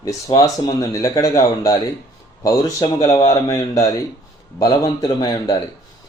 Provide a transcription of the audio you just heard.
విశ్వాసమందు నిలకడగా ఉండాలి, పౌరుషము గలవారమై ఉండాలి, బలవంతులమై ఉండాలి.